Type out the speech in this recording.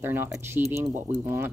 They're not achieving what we want.